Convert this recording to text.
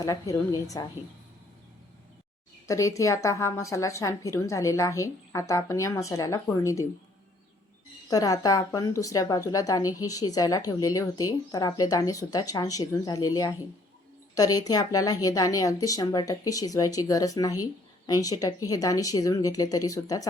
फिरवून घ्यायचा आहे. तर येथे आता हा मसाला छान फिरून झालेला आहे. आता आपण या मसाल्याला फोडणी देऊ. तर आता आपण दुसऱ्या बाजूला दाणेही शिजायला ठेवलेले होते, तर आपले दाणेसुद्धा छान शिजून झालेले आहे. तर येथे आपल्याला हे दाणे अगदी 100% शिजवायची गरज नाही. 80% हे दाणे शिजवून घेतले तरीसुद्धा.